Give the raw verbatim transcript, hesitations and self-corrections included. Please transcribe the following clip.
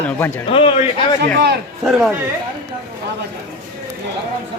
पंचेचाळीस. सर.